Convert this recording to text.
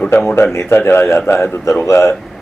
छोटा मोटा नेता चला जाता है तो दरोगा।